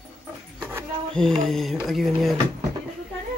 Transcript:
Aquí venía el.